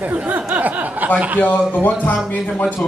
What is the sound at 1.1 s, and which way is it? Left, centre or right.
Speech, right.